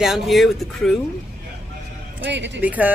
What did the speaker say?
Down here with the crew. Wait, because.